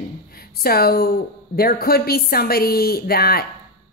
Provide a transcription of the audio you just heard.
So there could be somebody that